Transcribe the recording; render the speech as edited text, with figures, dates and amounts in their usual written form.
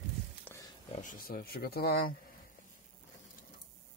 Ja już się sobie przygotowałem.